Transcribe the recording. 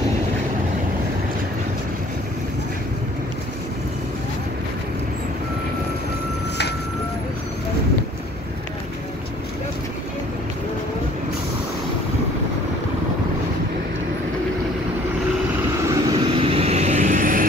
(no speech)